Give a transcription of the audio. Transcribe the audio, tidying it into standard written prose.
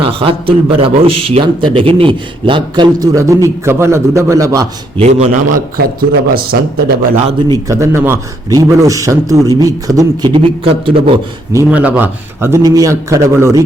ಹಾತುಲ್ ಬರಬೌ ಶಿಯಾಂತ ಡಗಿನಿ ಲಾಕಲ್ ತುರದುನಿ ಕಬಲ ದುಡಬಲಬ ಲೇಮ ನಾಮಕ ತುರಬ ಸಂತಡಬ ಲಾದುನಿ ಕದನ್ನಮ ರೀಬಲೋ ಶಂತು ರಿಬಿ ಕದುನ್ ಕಿಡಿಬಿಕ್ಕ ತುಡಬೋ ನೀಮಲಬ ಅದು ನಿಮಿಯ ಕಡಬಲೋ.